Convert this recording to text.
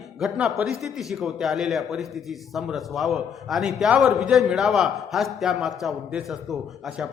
घटना परिस्थिती शिकवते. आलेल्या परिस्थिती समरस व्हावं आणि त्यावर विजय मिळावा हाच त्यामागचा उद्देश असतो. अशा.